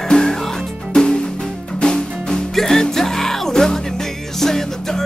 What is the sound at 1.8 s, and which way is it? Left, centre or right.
Music, left.